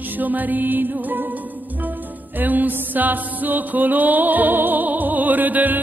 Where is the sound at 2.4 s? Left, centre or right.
Right.